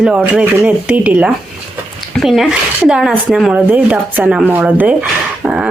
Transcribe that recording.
Order ചെയ്തിന് എത്തിയിട്ടില്ല. പിന്നെ ഇതാണ് അസ്ന മോളത്, ഇത് അപ്സന മോളത്.